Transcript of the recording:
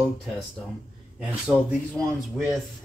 Load test them. And so these ones with